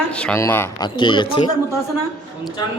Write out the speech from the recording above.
সাংমা আটকে গেছে। মতো আছে না?